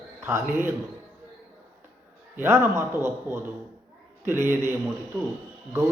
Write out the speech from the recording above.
ಥಾಲೇ ಎಂದರು. ಯಾರ ಮಾತು ಒಪ್ಪುವುದು ತಿಳಿಯದೆ ಮುರಿತು.